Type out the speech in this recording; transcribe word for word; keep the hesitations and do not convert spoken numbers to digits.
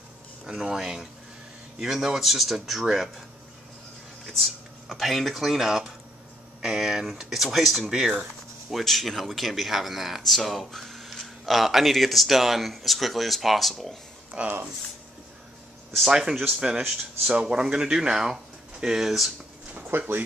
Annoying. Even though it's just a drip, it's a pain to clean up, and it's wasting beer, which, you know, we can't be having that. So uh, I need to get this done as quickly as possible. Um, the siphon just finished, so what I'm gonna do now is quickly